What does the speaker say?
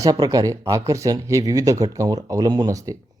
अशा प्रकारे आकर्षण हे विविध घटकांवर अवलंबून असते.